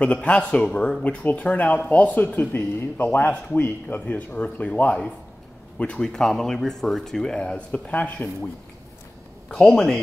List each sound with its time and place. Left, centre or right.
0.0 s speech: centre
9.5 s speech: centre